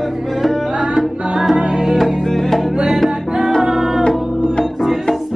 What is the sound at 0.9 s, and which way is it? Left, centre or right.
Music, centre.